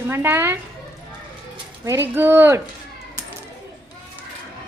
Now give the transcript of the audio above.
Manda, very good.